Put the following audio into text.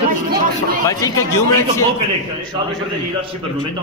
Բայց ինքը գյումրեցի է։ Փոքր է, կալիբրները իրար չի բռնում, այդ։